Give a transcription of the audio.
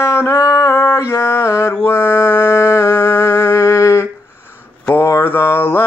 Banner yet wave for the